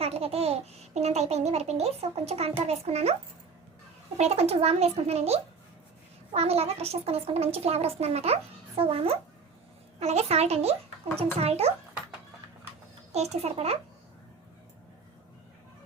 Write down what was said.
వాటికైతే పిండి అంతా అయిపోయింది వరిపిండి. సో కొంచెం కార్న్ఫ్లోర్ వేసుకున్నాను. ఇప్పుడైతే కొంచెం వాము వేసుకుంటున్నానండి. వాము ఇలాగా క్రష్ చేసుకొని వేసుకుంటే మంచి ఫ్లేవర్ వస్తుంది అనమాట. సో వాము, అలాగే సాల్ట్ అండి, కొంచెం సాల్ట్ టేస్ట్ సరిపడా.